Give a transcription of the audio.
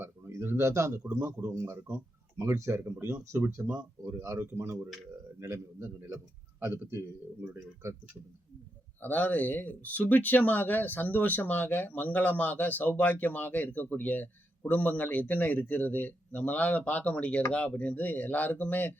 இருக்கணும். இது இருந்தால் தான் அந்த குடும்பம் குடும்பமாக இருக்கும், மகிழ்ச்சியாக இருக்க முடியும், சுபிட்சமாக ஒரு ஆரோக்கியமான ஒரு நிலைமை வந்து அங்கே நிலவும். அதை பற்றி உங்களுடைய ஒரு கருத்து சொல்லுங்கள். அதாவது சுபிட்சமாக, சந்தோஷமாக, மங்களமாக, சௌபாக்கியமாக இருக்கக்கூடிய குடும்பங்கள் எத்தனை இருக்கிறது, நம்மளால் பார்க்க முடிகிறதா அப்படின்றது எல்லாருக்குமே.